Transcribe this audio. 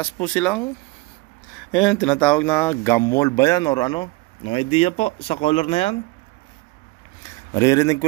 Po silang, ayan, tinatawag na gum wall ba yan or ano? No idea po sa color na yan. Naririnig ko.